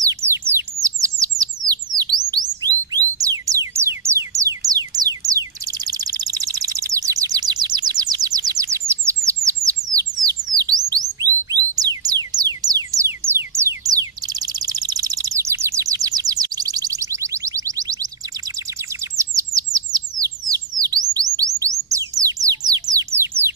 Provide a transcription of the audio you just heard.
(no speech)